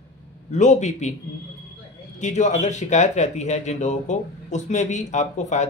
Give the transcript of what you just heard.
लो BP की जो अगर शिकायत रहती है जिन लोगों को, उसमें भी आपको फ़ायदा।